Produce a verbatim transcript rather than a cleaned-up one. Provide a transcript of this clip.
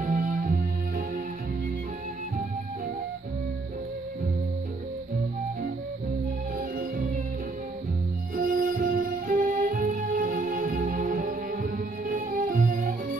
(no speech)